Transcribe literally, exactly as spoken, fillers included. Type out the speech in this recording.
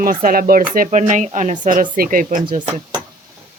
મસાલા બળશે પણ નહીં અને સરસ શેકાઈ પણ જશે.